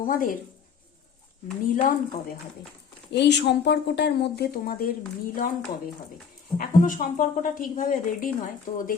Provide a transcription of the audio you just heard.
তোমাদের মিলন কবে হবে? এই সম্পর্কটার মধ্যে তোমাদের মিলন কবে হবে? এখনো সম্পর্কটা ঠিকভাবে রেডি নয়, তো।